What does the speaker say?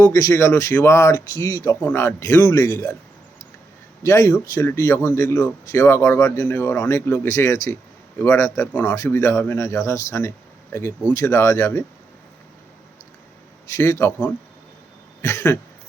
এসে গেল, সেবার কি তখন আর ঢেউ লেগে গেল। যাই হোক, ছেলেটি যখন দেখলো সেবা করবার জন্য এবার অনেক লোক এসে গেছে, এবার আর তার কোনো অসুবিধা হবে না, যথাস্থানে তাকে পৌঁছে দেওয়া যাবে, সে তখন।